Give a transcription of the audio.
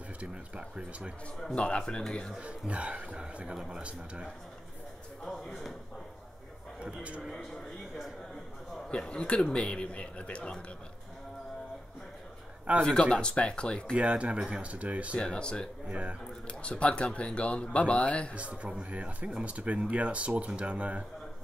15 minutes back previously. Not happening again. No, I think I learned my lesson that day. Put it back straight. Yeah, you could have maybe waited a bit longer, but if you've got that spare click. Yeah, I didn't have anything else to do. So. Yeah, that's it. Yeah. So pad campaign gone. Bye bye. This is the problem here. I think that must have been, yeah, that swordsman down there.